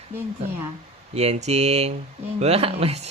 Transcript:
眼睛啊。眼睛。 眼睛。 Wah,